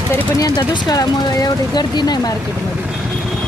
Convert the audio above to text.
तरी पण यंदा दुष्काळामुळे एवढी गर्दी नाही मार्केटमध्ये.